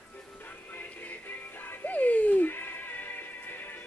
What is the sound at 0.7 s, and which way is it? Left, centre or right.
Music, left.